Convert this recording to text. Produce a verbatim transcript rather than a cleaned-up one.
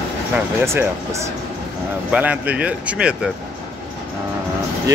Shunaqa yasayapmiz. Balandligi uch metr.